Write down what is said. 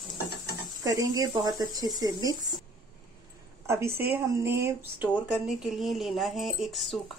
करेंगे बहुत अच्छे से मिक्स। अब इसे हमने स्टोर करने के लिए लेना है एक सूखा।